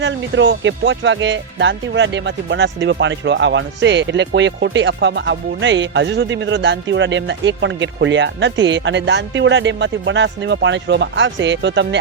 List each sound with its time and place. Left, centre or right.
0.0 s speech: right